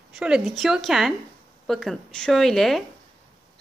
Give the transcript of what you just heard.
Şöyle dikiyorken bakın şöyle.